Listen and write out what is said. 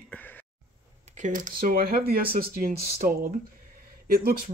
Okay, so I have the SSD installed. It looks